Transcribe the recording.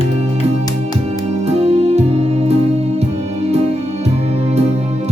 (no speech)